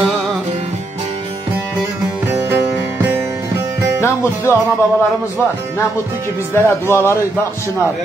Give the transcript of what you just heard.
Ne mutlu ana babalarımız var. Ne mutlu ki bizlere duaları Dağ Çınar.